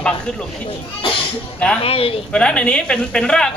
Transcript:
บังคลื่นลมที่ดี นะเพราะฉะนั้นในนี้เป็นราก